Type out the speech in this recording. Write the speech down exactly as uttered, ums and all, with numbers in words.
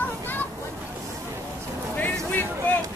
Painted Weaver boat.